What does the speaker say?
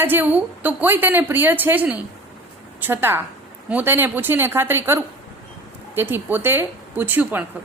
જેવું તો કોઈ તેને પ્રિય છે જ નહીં. છતાં હું તેને પૂછીને ખાતરી કરું. તેથી પોતે પૂછ્યું પણ ખરું.